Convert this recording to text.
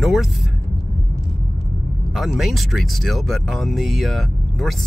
North on Main Street still, but on the north